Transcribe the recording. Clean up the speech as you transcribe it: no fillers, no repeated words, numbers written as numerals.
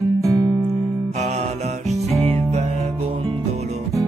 Hálás szívvel gondolom.